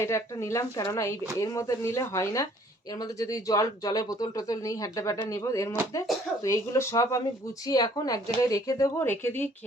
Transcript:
এটা একটা নিলাম, কেননা এর মধ্যে নিলে হয় না, এর মধ্যে যদি জলের বোতল টোতল নেই, হ্যাড্ডা ব্যাড্ডা নেবো এর মধ্যে। তো এইগুলো সব আমি গুছিয়ে এখন এক জায়গায় রেখে দেবো, রেখে দিয়ে।